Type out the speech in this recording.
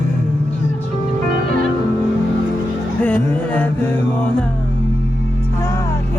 Byle było nam tak.